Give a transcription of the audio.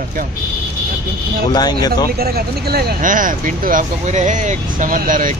क्यों? बुलाएंगे तो। करेगा तो निकलेगा। हाँ पिंटू आपको पूरे है एक समझदार।